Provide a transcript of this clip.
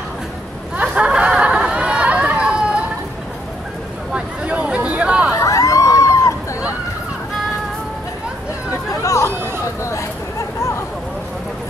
有问题了。